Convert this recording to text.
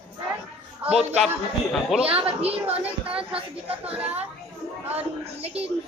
बहुत का हाँ, बोलो। यहाँ पर भीड़ होने के कारण थोड़ा सा दिक्कत हो रहा है और लेकिन।